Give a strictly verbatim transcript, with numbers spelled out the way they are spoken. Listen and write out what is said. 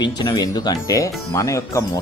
చూపించినవి ఎందుకంటే మన యొక్క.